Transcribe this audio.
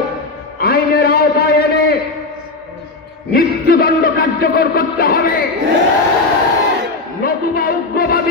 আইনের আওতায় এনে মৃত্যুদণ্ড কার্যকর করতে হবে, নতুবা উগ্রবাদী।